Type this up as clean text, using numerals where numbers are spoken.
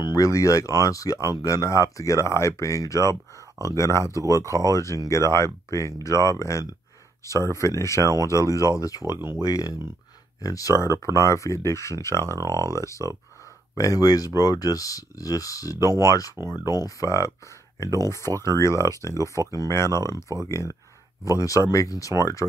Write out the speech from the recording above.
Really, like, honestly, I'm gonna have to get a high-paying job. I'm gonna have to go to college and get a high-paying job and start a fitness channel once I lose all this fucking weight and start a pornography addiction channel and all that stuff. But anyways, bro, just don't watch porn, don't fap, and don't fucking relapse, nigga. Fucking man up and fucking start making smart choices.